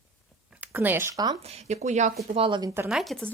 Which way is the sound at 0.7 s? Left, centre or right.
Right.